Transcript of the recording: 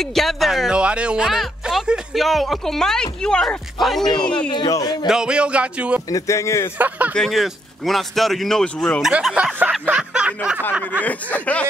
Together. I know, I didn't want to. Yo, Uncle Mike, you are funny. Yo. No, we don't got you. And the thing is, when I stutter, you know it's real. Man. You know what time it is.